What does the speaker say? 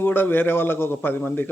కూడా వేరే వాళ్ళకు ఒక 10 మందికి.